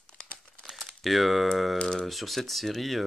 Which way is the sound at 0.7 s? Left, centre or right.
Centre.